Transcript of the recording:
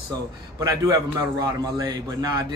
So, but I do have a metal rod in my leg. But nah, I